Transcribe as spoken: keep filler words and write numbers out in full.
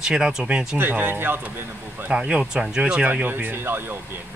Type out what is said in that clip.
切到左边的镜头，对，就会切到左边的部分。打右转就会切到右边。切到右边。